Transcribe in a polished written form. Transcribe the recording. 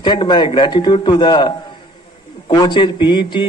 Extend my gratitude to the coaches, PET,